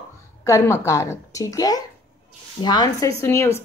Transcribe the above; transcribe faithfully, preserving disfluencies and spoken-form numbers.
कर्म कारक। ठीक है, ध्यान से सुनिए। उस।